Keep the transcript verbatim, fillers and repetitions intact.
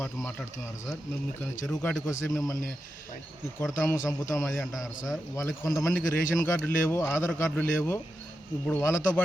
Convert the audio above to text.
మాటలు మాట్లాడుతున్నారు సార్. మేము మీకు చెరువు కాటికి వస్తే మిమ్మల్ని కొడతాము, చంపుతాము అది అంటున్నారు సార్. వాళ్ళకి కొంతమందికి రేషన్ కార్డు లేవు, ఆధార్ కార్డు లేవు. ఇప్పుడు వాళ్ళతో పాటు.